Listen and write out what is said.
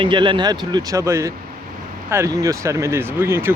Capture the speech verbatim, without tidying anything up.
Gelen her türlü çabayı her gün göstermeliyiz. Bugünkü